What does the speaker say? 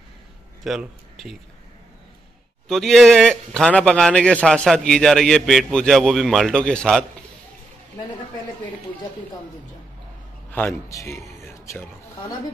चलो ठीक है। तो ये खाना पकाने के साथ साथ की जा रही है पेट पूजा, वो भी माल्टो के साथ। मैंने कहा पहले पेट पूजा फिर काम दूजा। हाँ जी चलो। खाना भी।